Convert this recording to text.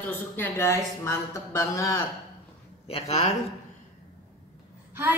Rusuknya guys, mantep banget, ya kan? Hai.